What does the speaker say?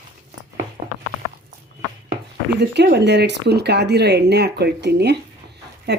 ಇದಕ್ಕೆ ಒಂದೆರಡು ಸ್ಪೂನ್ ಕಾದಿರೋ ಎಣ್ಣೆ ಹಾಕ್ಕೊಳ್ತೀನಿ.